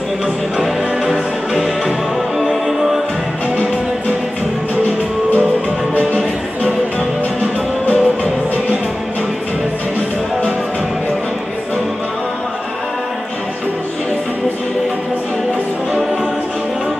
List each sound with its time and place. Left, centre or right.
0.6 s music: centre
7.8 s music: left